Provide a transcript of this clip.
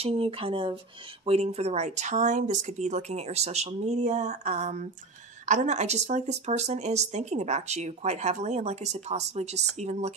You, kind of waiting for the right time. This could be looking at your social media. I don't know. I just feel like this person is thinking about you quite heavily. And like I said, possibly just even looking